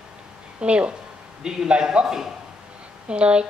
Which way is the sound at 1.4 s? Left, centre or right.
Right.